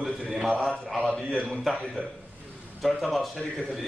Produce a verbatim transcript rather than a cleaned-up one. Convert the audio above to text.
الإمارات العربية المتحدة. تعتبر شركة.